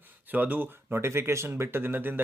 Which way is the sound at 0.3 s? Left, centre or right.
Right.